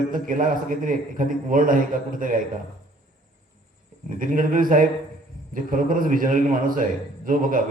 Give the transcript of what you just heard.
प्रयत्न केला, असं काहीतरी एखादी वर्ड आहे का, कुठेतरी आहे का? नितीन गडकरी साहेब जे खरोखरच विजनरी माणूस आहे, जो बघा.